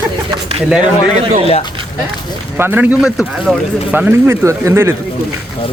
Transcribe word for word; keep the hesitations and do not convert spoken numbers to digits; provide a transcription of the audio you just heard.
എല്ലാവരും ഉണ്ട്. പന്ത്രണ്ട് മണിക്ക് മുമ്പ് എത്തും, പന്ത്രണ്ട് മണിക്ക് മുമ്പ് എത്തും, എന്തായാലും എത്തും.